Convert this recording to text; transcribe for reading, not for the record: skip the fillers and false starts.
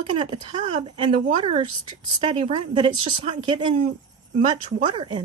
Looking at the tub and the water's steady running, but it's just not getting much water in.